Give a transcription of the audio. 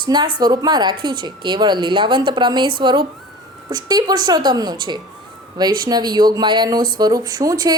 સ્વરૂપમાં રાખ્યું છે. કેવળ લીલાવંત પ્રમેય સ્વરૂપ પુષ્ટિ પુરુષોત્તમનું છે. વૈષ્ણવી યોગમાયાનું સ્વરૂપ શું છે?